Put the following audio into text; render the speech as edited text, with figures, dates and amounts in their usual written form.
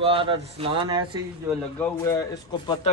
अरसलान ऐसे ही जो लगा हुआ है, इसको पता।